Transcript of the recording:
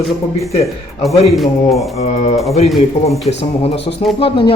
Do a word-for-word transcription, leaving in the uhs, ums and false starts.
Запобігти аварійного, е, аварійної поломки самого насосного обладнання.